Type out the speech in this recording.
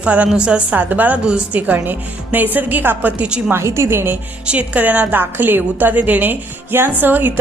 फेरफारानुसार सातबारा दुरुस्ती करणे, नैसर्गिक आपत्तीची माहिती देणे, शेतकऱ्यांना दाखले उतारे देणे यांसह इतर.